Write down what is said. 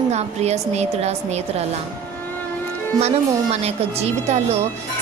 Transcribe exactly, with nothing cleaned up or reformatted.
ప్రియ స్నేహితుడా, స్నేహితురాలా, మనము మన యొక్క జీవితాల్లో.